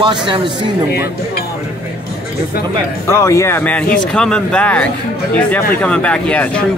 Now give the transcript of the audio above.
Watched, I haven't seen them, but come back. Oh yeah, man, he's coming back. He's definitely coming back. Yeah, True.